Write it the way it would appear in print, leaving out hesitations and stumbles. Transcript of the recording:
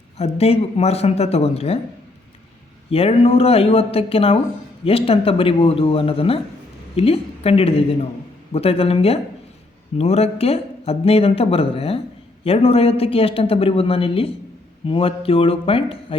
15 marks ಅಂತ ತಗೊಂಡ್ರೆ 250ಕ್ಕೆ ನಾವು ಎಷ್ಟಂತ ಬರಿಬೋದು ಅನ್ನೋದನ್ನು ಇಲ್ಲಿ ಕಂಡುಹಿಡಿದಿದ್ದೀವಿ ನಾವು. ಗೊತ್ತಾಯ್ತಲ್ಲ ನಿಮಗೆ? 100ಕ್ಕೆ 15 ಅಂತ ಬರೆದ್ರೆ 250ಕ್ಕೆ ಎಷ್ಟಂತ ಬರಿಬೋದು ನಾನಿಲ್ಲಿ? 37.